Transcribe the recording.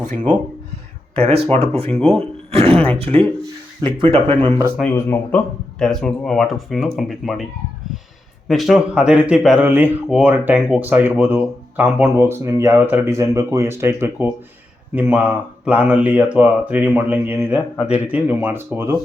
Proofing, terrace water proofing actually liquid applied ಮೆಂಬ್ರೇನ್ಸ್ನ use ಮಾಡಿಬಿಟ್ಟು terrace water ಪ್ರೂಫಿಂಗ್ನು complete ಮಾಡಿ. Next ಅದೇ ರೀತಿ ಪ್ಯಾರಲಲ್ಲಿ over tank works ಆಗಿರ್ಬೋದು, ಕಾಂಪೌಂಡ್ ವರ್ಕ್ಸ್, ನಿಮ್ಗೆ ಯಾವ ಥರ ಡಿಸೈನ್ ಬೇಕು, ಎಷ್ಟು ಹೈಟ್ ಬೇಕು, ನಿಮ್ಮ ಪ್ಲಾನಲ್ಲಿ ಅಥವಾ 3D modelling ಏನಿದೆ ಅದೇ ರೀತಿ ನೀವು ಮಾಡಿಸ್ಕೋಬೋದು.